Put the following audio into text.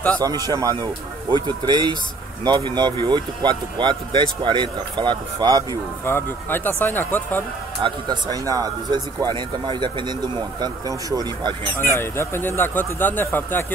É só me chamar no 83998441040. Falar com o Fábio. Fábio. Aí tá saindo a quanto, Fábio? Aqui tá saindo a 240, mas dependendo do montante, tem um chorinho pra gente. Olha aí, dependendo da quantidade, né, Fábio? Tem aqui.